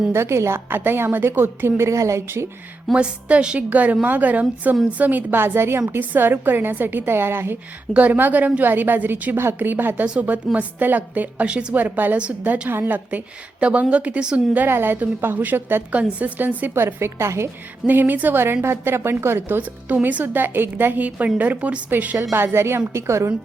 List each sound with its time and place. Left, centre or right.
0.1 s a woman's voice: right
2.2 s a woman's voice: right
2.9 s a woman's voice: centre
11.8 s a woman's voice: right
14.7 s a woman's voice: right
16.7 s a woman's voice: right
17.8 s a woman's voice: right
22.2 s a woman's voice: right